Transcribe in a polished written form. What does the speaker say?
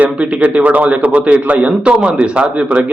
MP ticket ఇవ్వడం, లేకపోతే ఇట్లా ఎంతో మంది సాధ్వి ప్రజ్ఞ.